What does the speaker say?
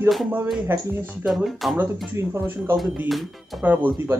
কীরকমভাবে হ্যাকিংয়ের শিকার হই? আমরা তো কিছু ইনফরমেশন কাউকে দিইনি, আপনারা বলতেই পারেন।